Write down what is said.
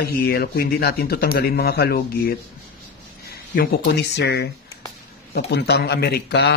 Dahil kung hindi natin to tanggalin mga kalugit, yung kuko ni Sir papuntang Amerika.